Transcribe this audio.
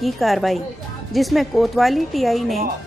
की कार्रवाई, जिसमें कोतवाली टीआई ने।